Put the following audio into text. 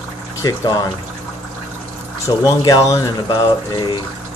kicked on. So 1 gallon and about a